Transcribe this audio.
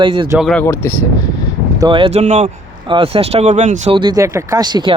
যে ঝগড়া করতেছে। তো এর জন্য চেষ্টা করবেন সৌদিতে একটা কাজ শিখে।